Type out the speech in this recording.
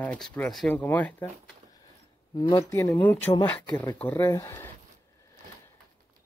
Exploración como esta. No tiene mucho más que recorrer.